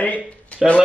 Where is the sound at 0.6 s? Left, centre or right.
Centre.